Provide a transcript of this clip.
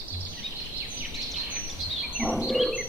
(no speech)